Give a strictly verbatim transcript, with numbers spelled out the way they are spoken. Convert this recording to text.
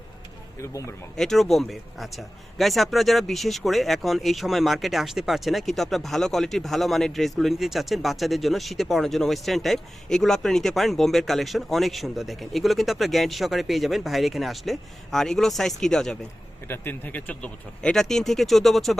এগুলো বোম্বের মাল। এটারও বোম্বে। আচ্ছা গাইস, আপনারা যারা বিশেষ করে এখন এই সময় মার্কেটে আসতে পারছে না, কিন্তু আপনারা ভালো কোয়ালিটির ভালো মানের ড্রেসগুলো নিতে চাচ্ছেন বাচ্চাদের জন্য, শীতে পরানোর জন্য ওয়েস্টার্ন টাইপ, এগুলো আপনারা নিতে পারেন। বোম্বের কালেকশন অনেক সুন্দর দেখেন। এগুলো কিন্তু আপনারা গ্যারান্টি সহকারে পেয়ে যাবেন বাইরে এখানে আসলে। আর এগুলো সাইজ কি দেওয়া যাবে? এটা তিন থেকে চোদ্দ বছর। এটা তিন থেকে চোদ্দ বছর।